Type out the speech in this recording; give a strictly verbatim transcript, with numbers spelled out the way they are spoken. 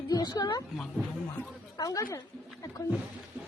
জিজ্ঞেস করবো আমার কাছে এখন।